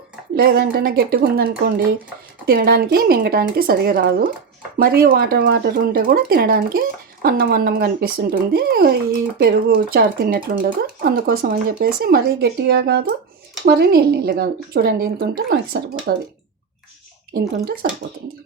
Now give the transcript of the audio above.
లేదంటే గట్టిగా ఉందనుకోండి, తినడానికి మింగటానికి సరిగా రాదు. మరీ వాటర్ వాటర్ ఉంటే కూడా తినడానికి అన్నం అన్నం కనిపిస్తుంటుంది, ఈ పెరుగు చారు తిన్నట్లుండదు. అందుకోసం అని చెప్పేసి మరీ గట్టిగా కాదు, మరీ నీళ్ళు నీళ్ళు కాదు. చూడండి, ఇంత ఉంటే మనకి సరిపోతుంది, ఇంత ఉంటే సరిపోతుంది.